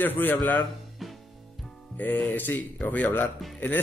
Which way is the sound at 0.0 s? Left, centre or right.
Left.